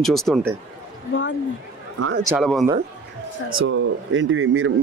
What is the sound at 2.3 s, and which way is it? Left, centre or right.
Speech, centre.